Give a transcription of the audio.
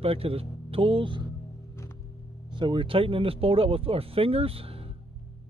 Back to the tools. So we're tightening this bolt up with our fingers.